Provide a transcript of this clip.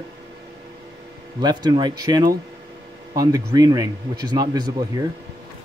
Left and right channel on the green ring, which is not visible here.